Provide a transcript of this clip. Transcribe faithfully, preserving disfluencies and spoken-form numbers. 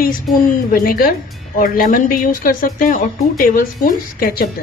Teaspoon vinegar और lemon भी use कर सकते हैं और to table spoon ketchup.